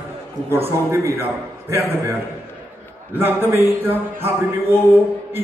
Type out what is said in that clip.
Ku Kòrsou ta bira bèrdè bèrdè. Lanta mainta, habri mi wowo i.